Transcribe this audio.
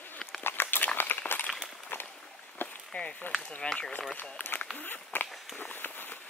Here, I feel like this adventure is worth it.